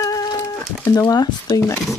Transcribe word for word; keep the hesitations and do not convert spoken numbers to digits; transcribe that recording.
And the last thing that I see